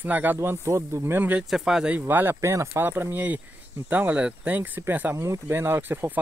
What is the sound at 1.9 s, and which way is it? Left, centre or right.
Speech, right.